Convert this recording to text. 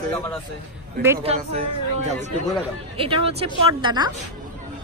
Bed cover আছে। এটা হচ্ছে পর্দা না?